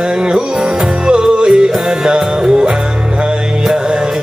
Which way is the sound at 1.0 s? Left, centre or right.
Centre.